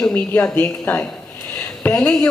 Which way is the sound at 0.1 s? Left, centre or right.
Left.